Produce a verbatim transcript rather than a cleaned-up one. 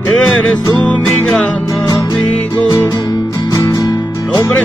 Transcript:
Eres tú mi gran amigo. No.